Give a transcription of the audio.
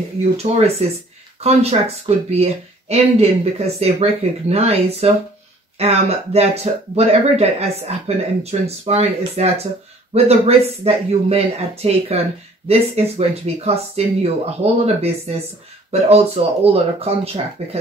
You Tauruses, contracts could be ending because they recognize that whatever that has happened and transpiring is that with the risk that you men have taken, this is going to be costing you a whole lot of business, but also a whole lot of contract, because